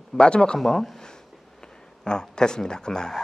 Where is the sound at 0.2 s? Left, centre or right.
Left.